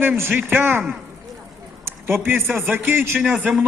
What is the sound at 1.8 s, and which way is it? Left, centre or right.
A man's voice, right.